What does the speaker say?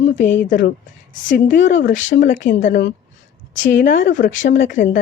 వేయుదురు. సింధూర వృక్షముల క్రిందను చీనారు వృక్షముల క్రింద.